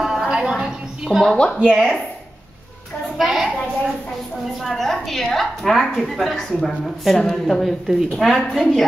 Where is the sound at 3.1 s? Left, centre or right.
Centre.